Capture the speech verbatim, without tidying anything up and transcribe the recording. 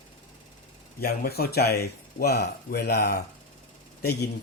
ยังไม่เข้าใจว่าเวลาได้ยิน